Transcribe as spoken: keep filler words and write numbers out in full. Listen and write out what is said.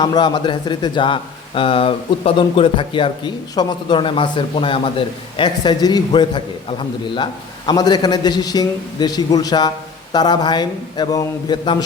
আমরা আমাদের হ্যাচারিতে যা আহ, উৎপাদন করে থাকি আর কি, সমস্ত ধরনের মাছের পোনায় আমাদের এক সাইজেরই হয়ে থাকে আলহামদুলিল্লাহ। আমাদের এখানে দেশি শিং, দেশি গুলশা, তারা ভাইম এবং ভিয়েতনাম।